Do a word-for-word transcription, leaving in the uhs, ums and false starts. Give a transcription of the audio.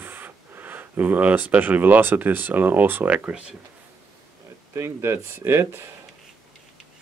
uh, especially velocities and also accuracy. I think that's it.